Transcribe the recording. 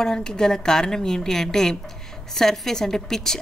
అవడానికి గల కారణం ఏంటి అంటే సర్ఫేస్ అంటే పిచ్.